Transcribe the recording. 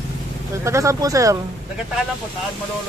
Taga saan po, sir? Taga-Taal po, Taal Malolo.